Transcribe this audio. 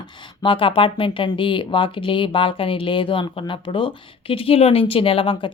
మాకు అపార్ట్మెంట్ అండి, వాకిలి బాల్కనీ లేదు అనుకున్నప్పుడు కిటికీలో నుంచి నెలవంక.